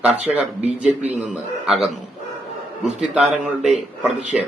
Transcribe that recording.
കർഷകർ ബിജെപിയിൽ നിന്ന് അകന്നു. ഗുസ്തി താരങ്ങളുടെ പ്രതിഷേധം.